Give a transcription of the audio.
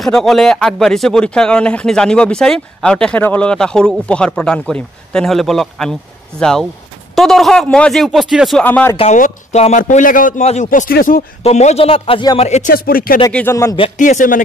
তেখেতসকলে আগবাঢ়িছে পৰীক্ষাৰ কাৰণে, সেইখিনি জানিব বিচাৰিম আৰু তেখেতসকলক এটা সৰু উপহাৰ প্ৰদান কৰিম। তেনেহ'লে বলক আমি যাওঁ। তো দৰ্শক, মই আজি উপস্থিত আছোঁ আমাৰ গাঁৱত। তো আমাৰ পইলা গাঁৱত মই আজি উপস্থিত আছোঁ। তো মই জনাত আজি আমাৰ HS পৰীক্ষা দিয়া কেইজনমান ব্যক্তি আছে, মানে।